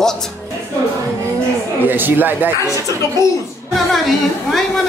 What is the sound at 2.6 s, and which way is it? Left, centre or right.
Speech, left.